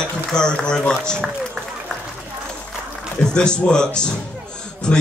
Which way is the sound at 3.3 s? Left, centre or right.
Centre.